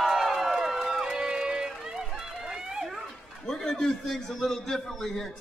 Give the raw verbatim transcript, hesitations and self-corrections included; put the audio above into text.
We're gonna do things a little differently here.